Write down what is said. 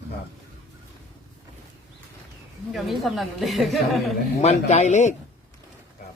ครับ มันก็มีสำนันเลข มั่นใจเลข ครับ